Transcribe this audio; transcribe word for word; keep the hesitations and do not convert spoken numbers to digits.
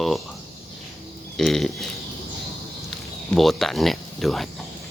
อี โบตันเนี่ยดูฮะ